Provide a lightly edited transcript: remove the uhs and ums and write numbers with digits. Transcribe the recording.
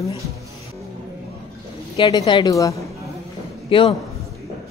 क्या डिसाइड हुआ? क्यों?